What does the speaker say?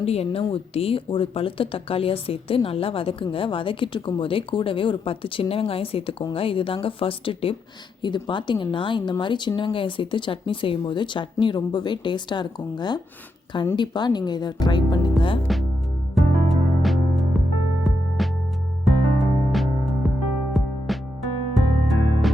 எண்ணெய் ஊற்றி ஒரு பழுத்த தக்காளியாக சேர்த்து நல்லா வதக்குங்க. வதக்கிட்டு இருக்கும்போதே கூடவே ஒரு 10 சின்ன வெங்காயம் சேர்த்துக்கோங்க. இதுதாங்க ஃபஸ்ட்டு டிப். இது பார்த்திங்கன்னா இந்த மாதிரி சின்ன வெங்காயம் சேர்த்து சட்னி செய்யும்போது சட்னி ரொம்பவே டேஸ்ட்டாக இருக்குங்க. கண்டிப்பாக நீங்கள் இதை ட்ரை பண்ணுங்கள்.